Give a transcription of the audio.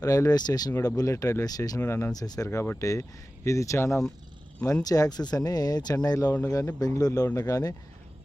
Railway station కూడా, bullet railway station కూడా announce చేశారు. కాబట్టి ఇది చాలా మంచి యాక్సెస్ అని చెన్నైలో ఉన్న కానీ బెంగళూరులో ఉన్న కానీ.